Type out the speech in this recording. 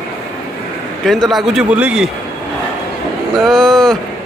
କେମିତି ଲାଗୁଛି ବୁଲିକି?